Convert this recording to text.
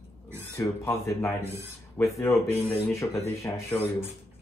to positive 90, with 0 being the initial position I show you.